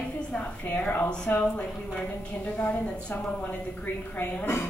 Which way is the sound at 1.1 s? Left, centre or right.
Centre.